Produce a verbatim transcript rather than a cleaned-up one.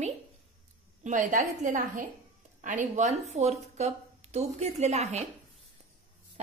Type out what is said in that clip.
मी मैदा घेतलेला आहे आणि one fourth cup तूप घेतलेला आहे.